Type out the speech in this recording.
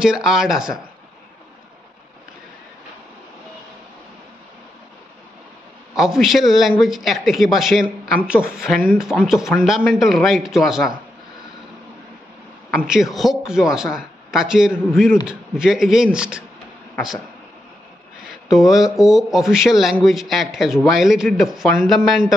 आड आसा. Official language act एके भाशेन आमचो फंडामेंटल रायट जो आसा, आमचे हक जो आसा ताचेर विरुद्ध म्हणजे एगेन्स्ट आसा. तो Official Language Act has violated the fundamental.